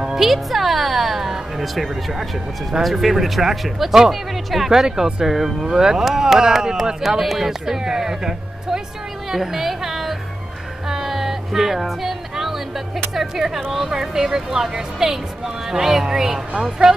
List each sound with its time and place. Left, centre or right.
0.0 s music: centre
2.8 s speech: centre
10.9 s music: centre
13.1 s speech: centre